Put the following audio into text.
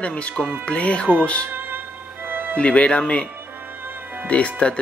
De mis complejos. Libérame de esta